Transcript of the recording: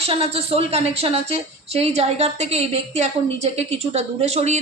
আছে, soul connection আছে, সেই জায়গার থেকে এই ব্যক্তি এখন নিজেকে কিছুটা দূরে সরিয়ে।